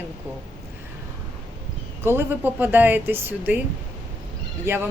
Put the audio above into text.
Коли ви попадаєте сюди, я вам